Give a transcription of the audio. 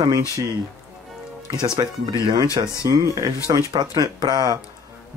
Justamente esse aspecto brilhante assim é justamente para